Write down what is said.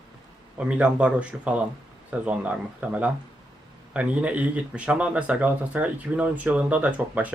O Milan Baroşlu falan sezonlar muhtemelen. Hani yine iyi gitmiş ama mesela Galatasaray 2013 yılında da çok başarılı.